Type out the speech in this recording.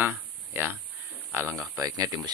Ya, alangkah baiknya di musim